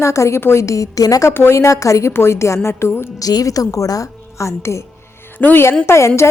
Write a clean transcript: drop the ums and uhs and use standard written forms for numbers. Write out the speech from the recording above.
కరిగిపోయిద్ది, తినకపోయినా కరిగిపోయిద్ది అన్నట్టు జీవితం కూడా అంతే. నువ్వు ఎంత ఎంజాయ్.